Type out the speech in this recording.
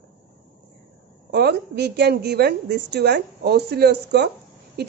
Or we can given this to an oscilloscope. It